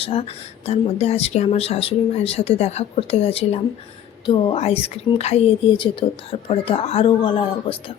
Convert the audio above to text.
তার মধ্যে আজকে আমার শাশুড়ি মায়ের সাথে দেখা করতে গেছিলাম, তো আইসক্রিম খাইয়ে দিয়েছে, তো তারপরে তো আরও গলার অবস্থা।